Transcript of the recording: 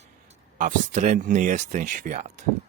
A wstrętny jest ten świat.